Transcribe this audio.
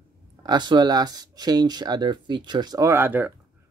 as well as change other features or other